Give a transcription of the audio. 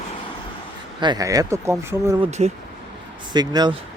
হ্যাঁ হ্যাঁ, এত কম সময়ের মধ্যে সিগন্যাল।